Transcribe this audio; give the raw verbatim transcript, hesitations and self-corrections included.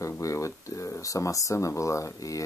Как бы вот сама сцена была и.